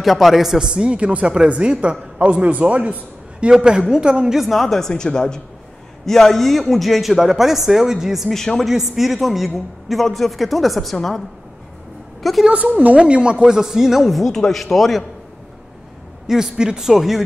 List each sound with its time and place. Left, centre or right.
0.0 s a man's voice: centre
4.4 s speech: centre
8.3 s speech: centre
8.6 s a woman's voice: centre
12.4 s speech: right
13.6 s speech: centre
16.3 s a man's voice: centre